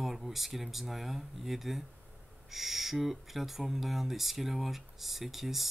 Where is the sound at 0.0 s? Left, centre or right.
Centre.